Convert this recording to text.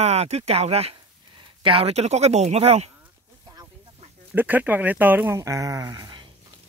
À, cứ cào ra. Cào ra cho nó có cái bồn đó phải không? Đứt hết qua để tơ đúng không? À.